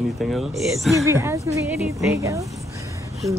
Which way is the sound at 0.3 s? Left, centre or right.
Centre.